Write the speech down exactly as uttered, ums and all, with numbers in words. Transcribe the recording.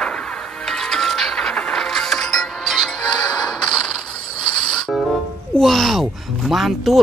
Wow, mantul.